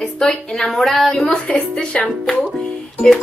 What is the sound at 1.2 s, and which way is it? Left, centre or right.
Speech, centre.